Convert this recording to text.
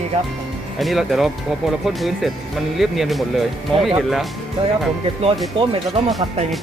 ครับ อันนี้เราแต่เราพอเราพ่นพื้นเสร็จมันเรียบเนียนไปหมดเลย มองไม่เห็นแล้ว ใช่ครับผมเก็บรอยสีป้อมเนี่ยเราต้องมาขัดแต่งอีก